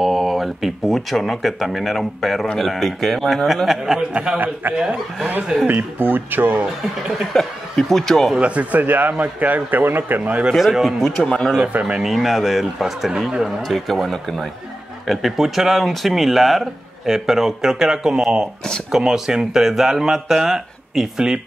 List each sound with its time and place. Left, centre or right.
0.0 s a man's voice: centre
3.6 s a man's voice: centre
5.7 s speech: right
7.3 s speech: centre
8.4 s speech: right
9.8 s speech: right
10.6 s a man's voice: centre
11.1 s speech: centre
12.0 s a man's voice: centre